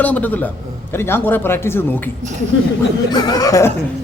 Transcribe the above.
കളയാൻ പറ്റത്തില്ല. കാര്യം ഞാൻ കുറേ പ്രാക്ടീസ് ചെയ്ത് നോക്കി.